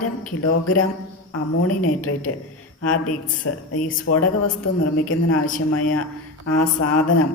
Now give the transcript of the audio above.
Kilogram ammonium nitrate RDX, ഈ സ്ഫോടക വസ്തു നിർമ്മിക്കുന്നതിനാവശ്യമായ ആ സാധനം.